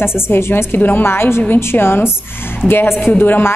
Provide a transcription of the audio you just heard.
Nessas regiões que duram mais de 20 anos, guerras que duram mais